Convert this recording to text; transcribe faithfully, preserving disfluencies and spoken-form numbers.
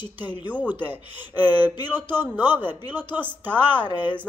Ljude, e, bilo to nove, bilo to stare.